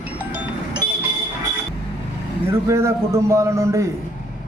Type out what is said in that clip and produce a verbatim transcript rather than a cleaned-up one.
నిరుపేద కుటుంబాల నుండి.